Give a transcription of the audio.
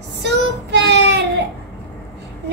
Super!